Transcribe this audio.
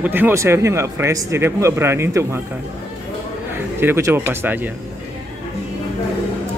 Aku tengok sayurnya nggak fresh, jadi aku nggak berani untuk makan. Jadi aku coba pasta aja.